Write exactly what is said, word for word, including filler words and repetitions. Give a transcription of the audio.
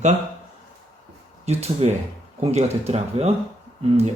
유튜브에 공개가 됐더라고요. 음,